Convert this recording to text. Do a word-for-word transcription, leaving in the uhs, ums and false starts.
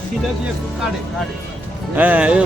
হ্যাঁ।